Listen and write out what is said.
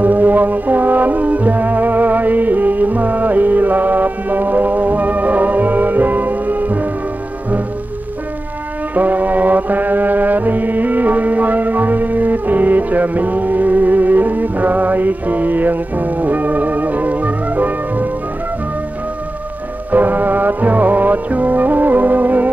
ห่วงขวัญใจ ไม่หลับนอน ต่อแต่นี้ ที่จะมี ใครเคียงคู่ ขาดยอดชู